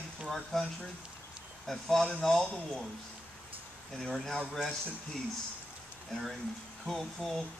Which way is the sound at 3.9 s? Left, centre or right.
Centre.